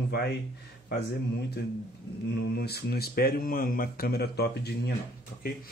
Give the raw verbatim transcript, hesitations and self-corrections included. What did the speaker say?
Vai fazer muito, não, não, não espere uma, uma câmera top de linha não, ok?